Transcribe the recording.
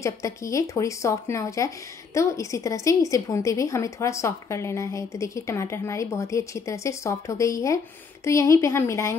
जब तक कि ये थोड़ी सॉफ्ट ना हो जाए। तो इसी तरह से इसे भूनते हुए हमें थोड़ा सॉफ्ट कर लेना है। तो देखिए टमाटर हमारी बहुत ही अच्छी तरह से सॉफ्ट हो गई है। तो यहीं पे हम मिलाएंगे।